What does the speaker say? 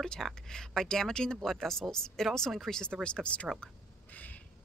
Attack by damaging the blood vessels. It also increases the risk of stroke.